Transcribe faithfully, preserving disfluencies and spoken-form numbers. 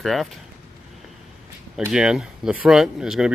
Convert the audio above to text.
Aircraft. Again, the front is gonna be